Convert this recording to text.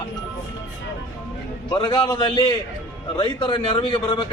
ಬರಗಾಲದಲ್ಲಿ ರೈತರ ನೆರವಿಗೆ ಬರಬೇಕು.